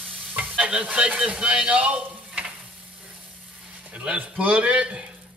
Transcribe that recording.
All right, let's take this thing off and let's put it.